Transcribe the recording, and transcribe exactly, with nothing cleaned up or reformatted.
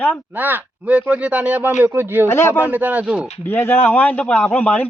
ના, હું એકલો જ તાને પણ હું એકલો જ જીવ. અલે પણ- તને જો બે જણા હોય ને તો આપણો મારી.